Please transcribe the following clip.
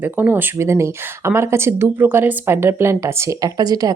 কোনো অসুবিধা নেই। আমার কাছে দু প্রকারের স্পাইডার প্ল্যান্ট আছে, একটা যেটা।